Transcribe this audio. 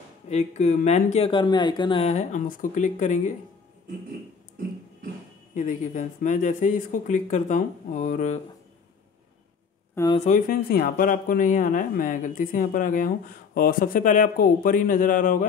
एक मैन के आकार में आइकन आया है, हम उसको क्लिक करेंगे। ये देखिए फ्रेंड्स, मैं जैसे ही इसको क्लिक करता हूँ और सॉरी फ्रेंड्स, यहाँ पर आपको नहीं आना है, मैं गलती से यहाँ पर आ गया हूँ। और सबसे पहले आपको ऊपर ही नज़र आ रहा होगा।